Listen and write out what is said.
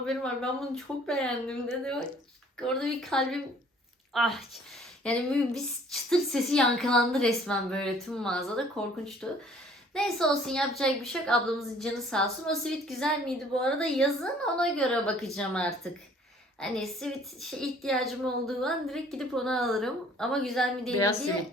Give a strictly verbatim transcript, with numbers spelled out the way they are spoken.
Haberim var. Ben bunu çok beğendim dedi. Orada bir kalbim ah yani bir, bir çıtır sesi yankılandı resmen böyle tüm mağazada, korkunçtu. Neyse olsun, yapacak bir şey yok. Ablamızın canı sağ olsun. O sivit güzel miydi bu arada? Yazın, ona göre bakacağım artık. Hani sivit şey ihtiyacım olduğu an direkt gidip onu alırım. Ama güzel mi değil mi diye. Beyaz sivit.